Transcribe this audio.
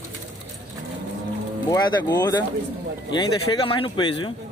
Boiada gorda. E ainda chega mais no peso, viu?